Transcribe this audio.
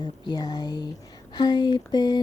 บใหญ่ให้เป็น